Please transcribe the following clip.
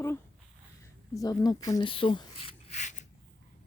Заодно понесу.